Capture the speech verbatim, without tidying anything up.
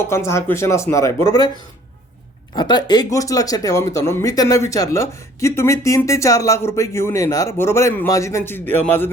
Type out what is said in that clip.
लोकांचा हा क्वेश्चन असणार आहे, बरोबर आहे. आता एक गोष्ट लक्षात ठेवा मित्रांनो, मी त्यांना विचारलं की तुम्ही तीन ते चार लाख रुपये घेऊन येणार, बरोबर आहे. माझी त्यांची माझं.